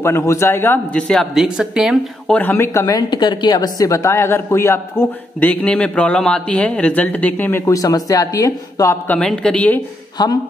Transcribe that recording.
Open हो जाएगा, जिसे आप देख सकते हैं। और हमें कमेंट करके अवश्य बताएं अगर कोई आपको देखने में प्रॉब्लम आती है, रिजल्ट देखने में कोई समस्या आती है तो आप कमेंट करिए, हम।